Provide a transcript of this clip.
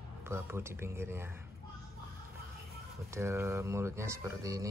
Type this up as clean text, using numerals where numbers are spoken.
Abu-abu di pinggirnya. Model mulutnya seperti ini.